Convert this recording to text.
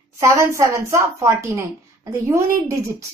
7 sevens are 49. அந்த unit digit.